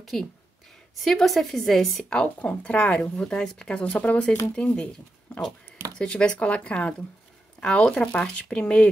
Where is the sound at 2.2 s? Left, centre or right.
Left.